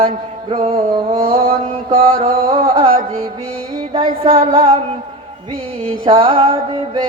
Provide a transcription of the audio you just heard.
গ্রহণ করো আজ বিদায় সালাম বিষাদ।